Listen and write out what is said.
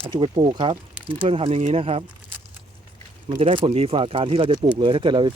เอาจุกไปปลูกครับเพื่อนๆทำอย่างนี้นะครับ มันจะได้ผลดีกว่าการที่เราจะปลูกเลย ถ้าเกิดเราไป